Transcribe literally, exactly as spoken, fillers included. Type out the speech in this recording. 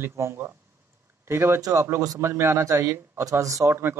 लिखवाऊंगा। ठीक है बच्चों, आप लोगों को समझ में आना चाहिए और थोड़ा सा शॉर्ट में।